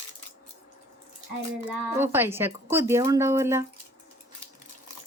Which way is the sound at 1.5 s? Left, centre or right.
Centre.